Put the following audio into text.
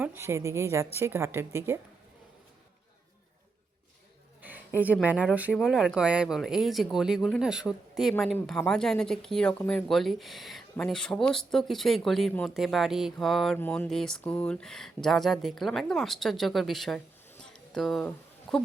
সেই দিকেই যাচ্ছি, ঘাটের দিকে। এই যে বেনারসি বলো আর গয়ায় বলো, এই যে গলিগুলো না সত্যি মানে ভাবা যায় না যে কী রকমের গলি, মানে সমস্ত কিছু এই গলির মধ্যে, বাড়ি ঘর মন্দির স্কুল যা যা দেখলাম একদম আশ্চর্যকর বিষয়। তো খুব।